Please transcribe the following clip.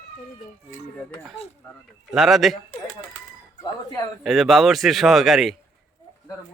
লারা দে। এই যে বাবরসির সহকারী।